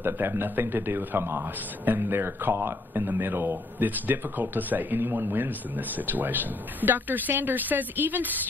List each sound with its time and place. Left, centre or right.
0.0 s speech: right